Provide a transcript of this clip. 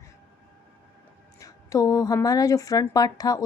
तो हमारा जो फ्रंट पार्ट था।